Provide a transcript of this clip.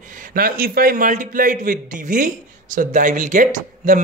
Now if I multiply it with dV, so I will get the